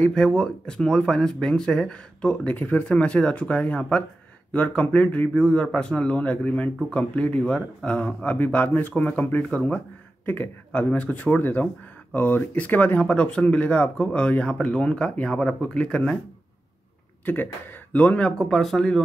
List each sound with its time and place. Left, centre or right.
0.0 s speech: centre
17.2 s speech: left; by 19.0 s centre